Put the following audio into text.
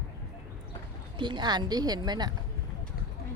พิงอ่านที่เห็นไหมน่ะ